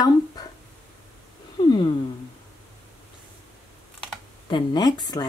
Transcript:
Thump. The next letter.